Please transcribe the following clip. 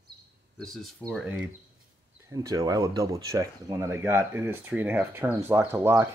This is for a Pinto. I will double check the one that I got. It is 3.5 turns lock to lock.